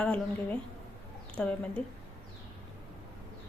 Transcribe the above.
घालून घेऊया तव्यामध्ये.